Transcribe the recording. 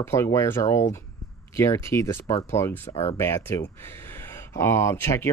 Plug wires are old. Guaranteed the spark plugs are bad too. Check your